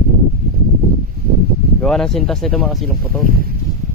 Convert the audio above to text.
Gawa ng sintas nito mga kasilong putol.